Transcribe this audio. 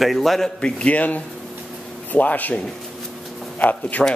They let it begin flashing at the